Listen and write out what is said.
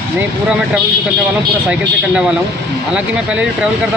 नहीं, पूरा मैं ट्रैवल जो करने वाला हूँ पूरा साइकिल से करने वाला हूँ। हालांकि मैं पहले भी ट्रैवल करता।